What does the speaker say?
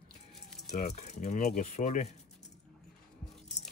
Так, немного соли.